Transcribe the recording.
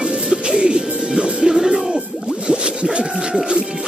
The key! No, no, no, no!